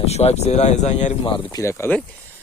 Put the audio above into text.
Şuayb Zehra yazan yerim vardı plakalı.